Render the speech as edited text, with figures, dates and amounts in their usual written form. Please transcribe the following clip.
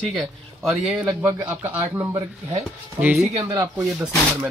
ठीक है। और ये लगभग आपका 8 नंबर है और उसी के अंदर आपको ये 10 नंबर में।